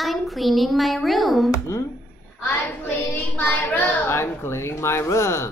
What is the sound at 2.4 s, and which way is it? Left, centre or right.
A woman's voice, left.